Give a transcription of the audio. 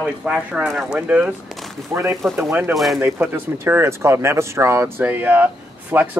We flash around our windows. Before they put the window in, they put this material. It's called Nevostrol. It's a flexible.